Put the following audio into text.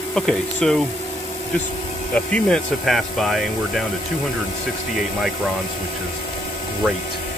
Okay, so just a few minutes have passed by and we're down to 268 microns, which is great.